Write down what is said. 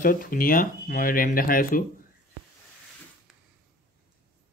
ধুনীয়া, মই ৰেম দেখাই আছোঁ।